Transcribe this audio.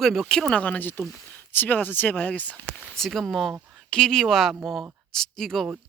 몇 킬로 나가는지 또 집에 가서 재봐야겠어. 지금 뭐 길이와 뭐 이거.